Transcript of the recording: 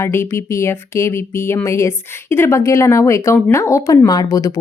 RD, PPF, KVP, MIS ಇದ್ರ ಬಗ್ಗೆ ಎಲ್ಲ ನಾವು ಅಕೌಂಟ್ನ ಓಪನ್ ಮಾಡ್ಬೋದು.